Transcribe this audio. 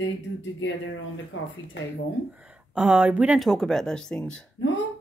They do together on the coffee table. We don't talk about those things. No?